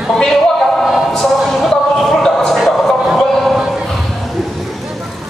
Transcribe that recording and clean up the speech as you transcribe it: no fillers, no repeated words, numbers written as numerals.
Pemilik uang kan 100 ribu tahun 70 dapat sepeda motor dua.